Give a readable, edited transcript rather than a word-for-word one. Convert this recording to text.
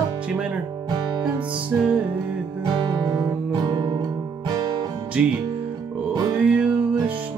G minor. And say hello. D. Oh, you wish.